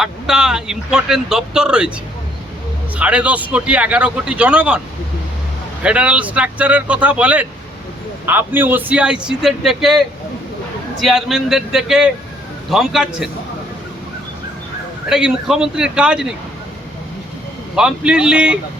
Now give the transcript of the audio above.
একটা ইম্পর্টেন্ট দপ্তর রয়েছে, 10.5 কোটি 11 কোটি জনগণ, ফেডারেল স্ট্রাকচারের কথা বলেন, আপনি ওসিআইসিদের ডেকে, চেয়ারম্যানদের ডেকে ধমকাচ্ছেন, এটা কি মুখ্যমন্ত্রীর কাজ নেই? কমপ্লিটলি।